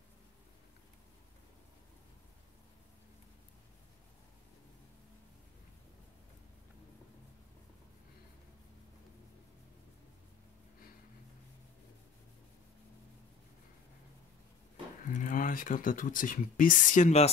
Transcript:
Ja, ich glaube, da tut sich ein bisschen was.